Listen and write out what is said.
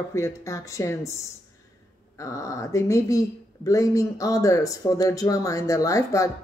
Actions. They may be blaming others for their drama in their life, but